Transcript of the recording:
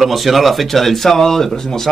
Promocionar la fecha del sábado, del próximo sábado.